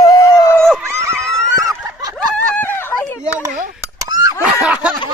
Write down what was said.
Yan, no?